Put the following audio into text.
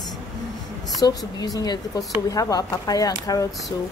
Soaps we'll be using here because so we have our papaya and carrot soap.